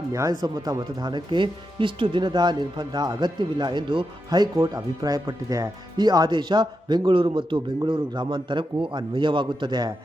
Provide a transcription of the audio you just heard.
ನ್ಯಾಯಸಮ್ಮತ ಮತದಾನಕ್ಕೆ ಇಷ್ಟು ದಿನದ ನಿರ್ಬಂಧ ಅಗತ್ಯವಿಲ್ಲ ಎಂದು ಹೈಕೋರ್ಟ್ ಅಭಿಪ್ರಾಯಪಟ್ಟಿದೆ. ಈ ಆದೇಶ ಬೆಂಗಳೂರು ಮತ್ತು ಬೆಂಗಳೂರು ಗ್ರಾಮಾಂತರಕ್ಕೂ ಅನ್ವಯವಾಗುತ್ತದೆ.